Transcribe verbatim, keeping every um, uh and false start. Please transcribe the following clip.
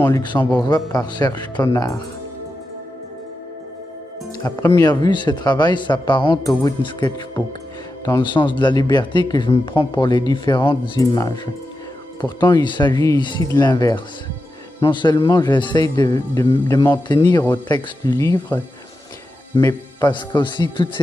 En luxembourgeois par Serge Tonnar. À première vue, ce travail s'apparente au Wooden Sketchbook, dans le sens de la liberté que je me prends pour les différentes images. Pourtant, il s'agit ici de l'inverse. Non seulement j'essaye de, de, de m'en tenir au texte du livre, mais parce qu'aussi toutes ces